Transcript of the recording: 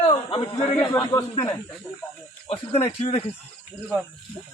আমি ঠেলে রেখেছি, ওদিকে অসুবিধা নাই, অসুবিধা নাই, ঠেলে রেখেছি।